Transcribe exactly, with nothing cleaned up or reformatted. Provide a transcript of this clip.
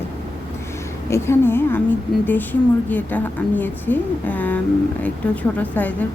এখানে আমি দেশি মুরগি এটা নিয়েছি, একটু ছোট সাইজের।